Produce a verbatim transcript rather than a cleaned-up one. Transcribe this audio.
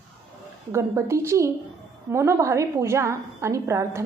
गणपतीची मनोभावे पूजा आणि प्रार्थना.